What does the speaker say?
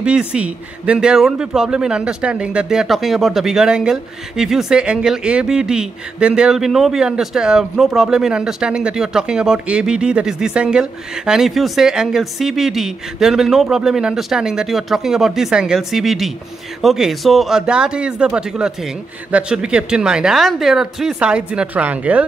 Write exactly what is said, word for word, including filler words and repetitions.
B C, then there won't be problem in understanding that they are talking about the bigger angle. If you say angle A B D, then there will be no be understa- uh, no problem in understanding that you are talking about A B D, that is this angle. And if you say angle C B D, there will be no problem in understanding that you are talking about this angle C B D. Okay, so uh, that is the particular thing that should be kept in mind. And there are three sides in a triangle.